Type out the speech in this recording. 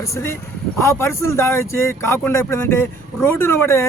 పరిస్థితి. ఆ పరిస్థితులు కాకుండా ఇప్పుడు ఏంటంటే రోడ్డున పడే.